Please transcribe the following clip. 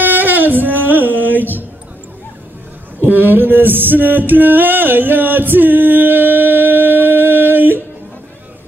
Ur nssn tlayati.